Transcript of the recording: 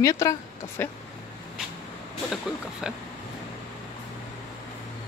Метра кафе. Вот такое кафе.